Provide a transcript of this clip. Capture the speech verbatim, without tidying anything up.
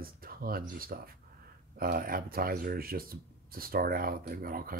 Tons of stuff. Uh, appetizers just to, to start out. They've got all kinds.